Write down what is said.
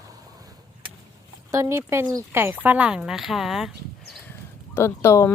ต้นนี้เป็นไก่ฝรั่งนะคะ ต้นโต